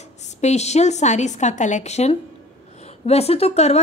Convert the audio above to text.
Special saris का collection. वैसे तो करवा